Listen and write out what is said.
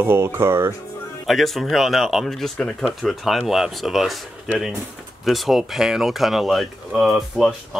The whole car. I guess from here on out, I'm just going to cut to a time lapse of us getting this whole panel kind of like flushed.